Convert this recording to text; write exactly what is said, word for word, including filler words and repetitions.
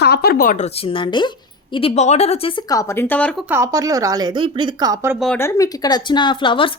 Copper border వచ్చిందండి. ఇది border వచ్చేసి కాపర్. ఇంతవరకు కాపర్లో రాలేదు. ఇప్పుడు ఇది కాపర్ బార్డర్. మీకు ఇక్కడ వచ్చిన ఫ్లవర్స్.